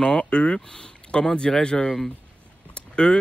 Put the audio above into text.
Eux, comment dirais-je, eux.